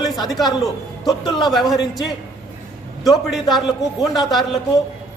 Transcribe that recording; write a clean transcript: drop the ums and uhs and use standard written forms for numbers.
police అధికారులు తొత్తుల్లా వ్యవహరించి దోపిడీదారులకు, గూండాదారులకు